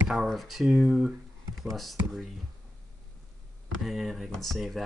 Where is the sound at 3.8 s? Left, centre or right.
Centre.